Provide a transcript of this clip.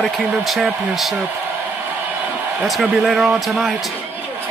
Kingdom Championship. That's going to be later on tonight.